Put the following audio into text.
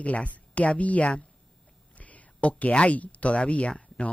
Que había o que hay todavía, ¿no?